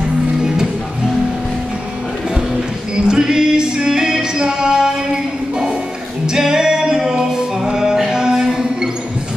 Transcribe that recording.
3, 6, 9, damn, you're fine.